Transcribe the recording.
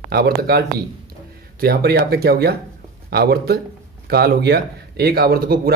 आवर्तकाल T. तो यहाँ पर ये आपका क्या हो गया, आवर्त काल हो गया। एक आवर्त को पूरा।